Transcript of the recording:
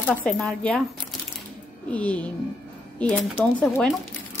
Para cenar ya. Y entonces, bueno,